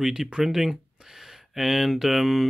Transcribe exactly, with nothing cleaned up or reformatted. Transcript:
three D printing. And um,